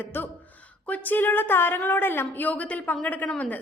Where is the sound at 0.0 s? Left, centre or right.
Left.